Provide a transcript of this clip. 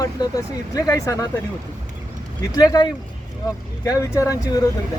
वाटलं तसे इथले काही सनातनी होते, इथले काही त्या विचारांचे विरोधक.